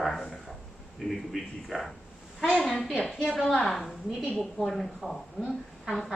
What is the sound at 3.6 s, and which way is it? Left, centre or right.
A woman's voice, centre.